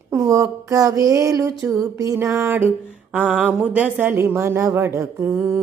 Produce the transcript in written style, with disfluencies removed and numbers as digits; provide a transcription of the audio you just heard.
ఒక్క వేలు చూపినాడు ఆ ముదసలి మనవడకు.